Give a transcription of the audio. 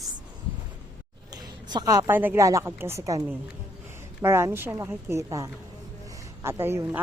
Sa Kapay, naglalakad kasi kami. Marami siya nakikita. At ayun,